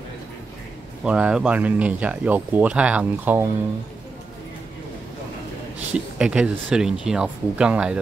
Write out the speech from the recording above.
我来帮你们念一下，有国泰航空 CX407，然后福冈来的。